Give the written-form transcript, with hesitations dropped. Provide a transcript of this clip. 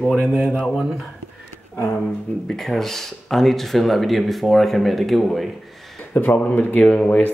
Board in there, that one, because I need to film that video before I can make the giveaway. The problem with giving away is